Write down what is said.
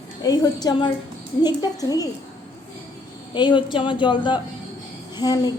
এই হচ্ছে আমার মেঘ ডাকছে নাকি? এই হচ্ছে আমার জলদা। হ্যাঁ, মেঘ।